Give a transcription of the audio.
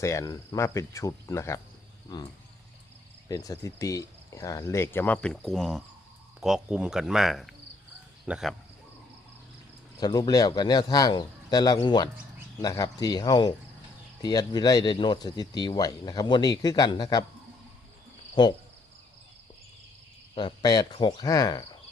สนมาเป็นชุดนะครับ เป็นสถิติ เลขจะมาเป็นกลุ่ม เกาะกลุ่มกันมานะครับ สรุปแล้วกันแนวทางแต่ละงวดนะครับ ที่เฮ้า ที่แอดวิไลได้โน้ตสถิติไว้นะครับงวดนี้คือกันนะครับ6 865